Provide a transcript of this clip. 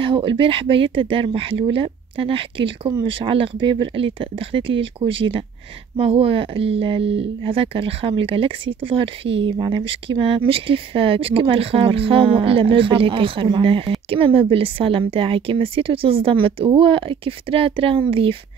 البارح بيت الدار محلولة، أنا احكي لكم مش على غبابر اللي دخلت لي الكوجينه. ما هو هذاك الرخام الجالكسي تظهر فيه، معناها مش كيما رخام ولا meuble هيك يكون كيما meuble الصاله متاعي، كيما سيتو تصدمت، وهو كيف تراه نظيف.